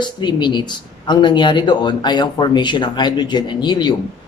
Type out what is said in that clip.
3 minutes, ang nangyari doon ay ang formation ng hydrogen and helium.